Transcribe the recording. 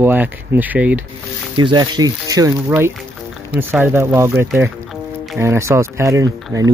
Black in the shade. He was actually chilling right on the side of that log right there. And I saw his pattern and I knew.